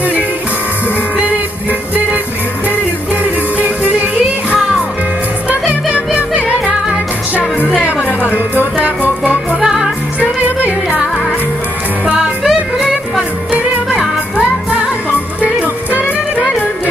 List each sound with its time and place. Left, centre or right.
3.5 s music: right
4.6 s music: centre
5.9 s music: right
7.6 s music: centre
8.2 s music: right
9.6 s music: centre
12.1 s music: centre